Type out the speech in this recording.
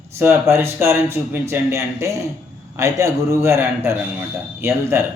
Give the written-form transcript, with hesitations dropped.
So ఆ పరిష్కారం చూపించండి అంటే, అయితే ఆ గురువుగారు అంటారనమాట, వెళ్తారు.